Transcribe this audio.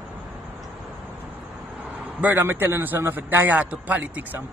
Brother, I'm telling you something, die hard to politics and